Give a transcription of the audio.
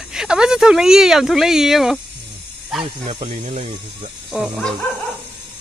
ꯑꯃꯁꯨ ꯊꯣꯛꯂꯛꯏꯌꯦ, ꯌꯥꯝ ꯊꯣꯛꯂꯛꯏꯌꯦ, ꯌꯦꯡꯉꯣ꯫ ꯃꯣꯏꯁꯤ ꯅꯦꯄꯥꯂꯤꯅꯦ ꯂꯩꯔꯤꯁꯦ ꯁꯤꯗ꯫ ꯑꯣ꯫